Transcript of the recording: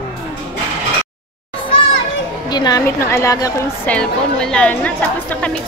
Ginamit ng alaga ko yung cellphone. Wala na. Tapos na kami.